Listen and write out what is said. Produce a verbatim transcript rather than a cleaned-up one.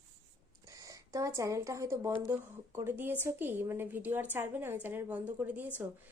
তোমার চ্যানেলটা হয়তো বন্ধ করে দিয়েছো কি, মানে ভিডিও আর ছাড়বে না, আমার চ্যানেল বন্ধ করে দিয়েছো?